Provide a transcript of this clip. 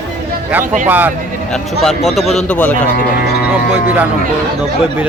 100 পার। 100 পার। কত পর্যন্ত বলে কাস্টমার? 90, 92। 90।